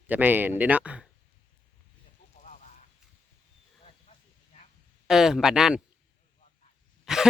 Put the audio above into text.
จะแม่นเด้เนาะ เออ บัดนั้น